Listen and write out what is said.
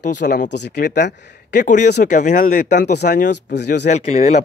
Uso a la motocicleta. Qué curioso que a final de tantos años, pues yo sea el que le dé la